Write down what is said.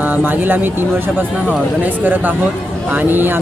मागील आम्ही 3 वर्षापासून हा ऑर्गनाईज करत आहोत आणि.